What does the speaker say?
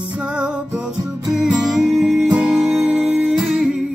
Supposed to be.